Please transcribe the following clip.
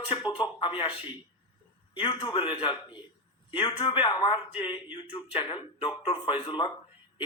হচ্ছে প্রথম আমি আসি ইউটিউবের রেজাল্ট নিয়ে। ইউটিউবে আমার যে YouTube channel doctor Faizul হক,